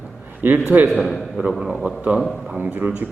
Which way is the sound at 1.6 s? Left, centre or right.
Centre.